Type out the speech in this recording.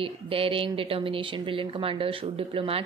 Daring, determination, brilliant commander, shrewd diplomat.